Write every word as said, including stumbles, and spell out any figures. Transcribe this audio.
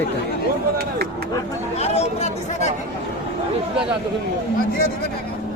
এটা।